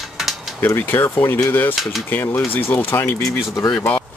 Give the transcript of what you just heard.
You got to be careful when you do this because you can lose these little tiny BBs at the very bottom.